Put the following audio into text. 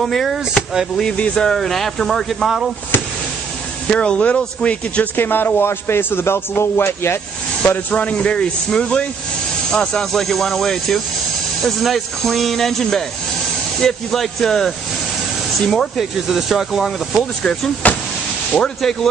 Mirrors, I believe these are an aftermarket model. Hear a little squeak, it just came out of wash bay, so the belt's a little wet yet, but it's running very smoothly. Oh, sounds like it went away too. This is a nice clean engine bay. If you'd like to see more pictures of this truck along with a full description, or to take a look